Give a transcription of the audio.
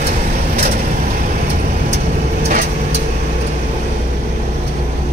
(no speech)